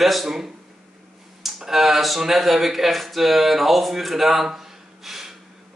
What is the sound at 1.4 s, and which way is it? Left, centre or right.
A man's voice, centre.